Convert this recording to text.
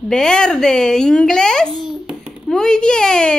Verde. ¿Inglés? Sí. Muy bien.